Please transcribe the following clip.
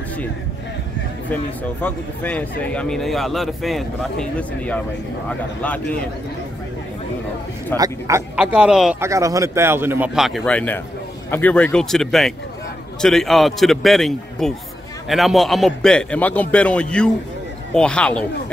Shit. You feel me? So fuck what the fans say. I mean, I love the fans, but I can't listen to y'all right now. I gotta lock in and, you know, try to be the I got 100,000 in my pocket right now. I'm getting ready to go to the bank, to the betting booth, and I'm a bet. Am I gonna bet on you or Hollow?